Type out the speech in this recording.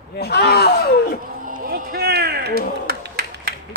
오케이.